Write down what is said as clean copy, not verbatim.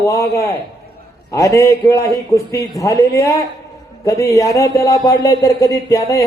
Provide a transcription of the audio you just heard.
वाघ आहे. अनेक वेळा ही कुस्ती झालेली आहे. कधी यानं त्याला पाडलंय तर कधी त्यानं.